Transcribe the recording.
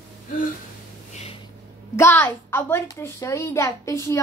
Guys, I wanted to show you that fishy.